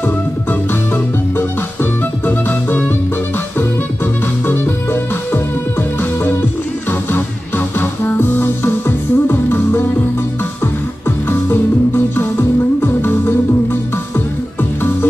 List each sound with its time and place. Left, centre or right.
0.0 s music: left
14.1 s music: left